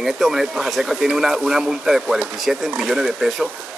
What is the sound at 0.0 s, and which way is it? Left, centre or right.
Speech, centre.